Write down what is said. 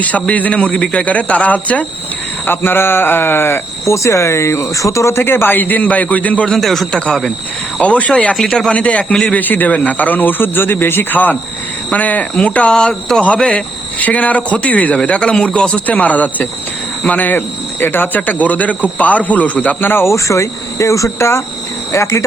26 দিনে মুরগি বিক্রয় করে, তারা হচ্ছে আপনারা 17 থেকে 22 দিন বা 21 দিন পর্যন্ত এই ওষুধটা খাওয়াবেন। অবশ্যই 1 লিটার পানিতে 1 মিলির বেশি দেবেন না, কারণ ওষুধ যদি বেশি খাওয়ান মানে মোটা তো হবে, সেখানে আরো ক্ষতি হয়ে যাবে, দেখা গেল মুরগি অসুস্থ হয়ে মারা যাচ্ছে। মানে এটা হচ্ছে একটা গরুদের খুব পাওয়ারফুল ওষুধ। আপনারা অবশ্যই এই ওষুধটা 1 লিটার।